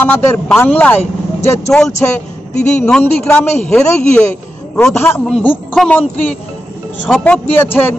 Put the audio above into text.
আমাদের বাংলায় যে চলছে, তিনি নন্দীগ্রামে হেরে গিয়ে মুখ্যমন্ত্রী শপথ নিয়েছেন।